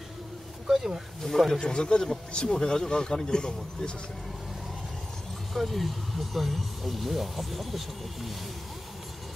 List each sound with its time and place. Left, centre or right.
0.7 s speech: centre
1.5 s speech: centre
5.5 s speech: centre